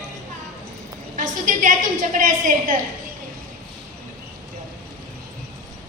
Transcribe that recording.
असू दे, द्या तुमच्याकडे असेल तर.